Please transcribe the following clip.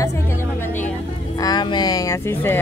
Gracias, que Dios los bendiga. Amén, así sea.